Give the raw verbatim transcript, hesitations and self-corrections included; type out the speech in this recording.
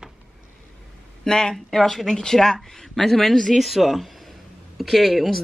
Né? Eu acho que tem que tirar mais ou menos isso, ó. O quê? Uns